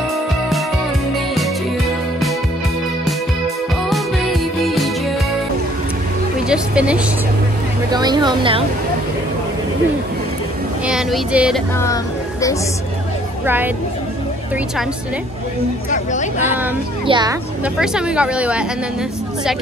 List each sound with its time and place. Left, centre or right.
3.9 s music: centre
6.5 s a sound: centre
7.9 s speech: centre
10.9 s a woman's voice: centre
11.8 s speech: centre
15.9 s speech: left
17.0 s speech: centre
17.7 s a woman's voice: centre